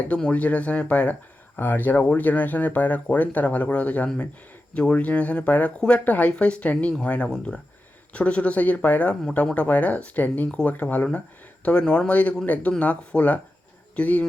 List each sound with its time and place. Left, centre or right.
0.1 s speech: centre